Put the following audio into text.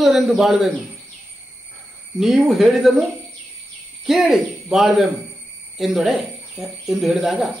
ಎಂದು ಬಾಳುವೆನು, ನೀವು ಹೇಳಿದನು ಕೇಳಿ ಬಾಳ್ವೆಂ ಎಂದು ಹೇಳಿದಾಗ.